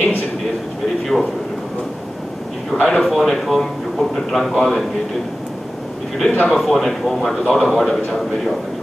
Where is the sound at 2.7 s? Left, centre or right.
Centre.